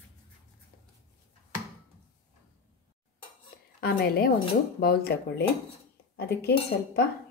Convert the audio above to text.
ಆಮೇಲೆ ಒಂದು ಬೌಲ್ ತಗೊಳ್ಳಿ, ಅದಕ್ಕೆ ಸ್ವಲ್ಪ